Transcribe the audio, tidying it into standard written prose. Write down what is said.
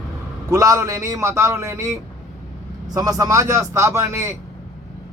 కులాలు లేని, మతాలు లేని సమాజ స్థాపనని.